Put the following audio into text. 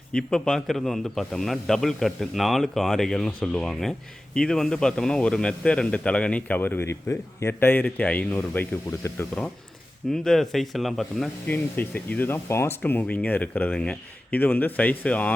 இப்போ பார்க்குறது வந்து பார்த்தோம்னா டபுள் கட்டு 4க்கு 6 சொல்லுவாங்க. இது வந்து பார்த்தோம்னா ஒரு மெத்தை 2 தலகணி கவர் விரிப்பு 8500 ரூபாய்க்கு கொடுத்துட்ருக்குறோம். இந்த சைஸ் எல்லாம் பார்த்தோம்னா குயின் சைஸு. இதுதான் ஃபாஸ்ட் மூவிங்காக இருக்கிறதுங்க. இது வந்து சைஸு.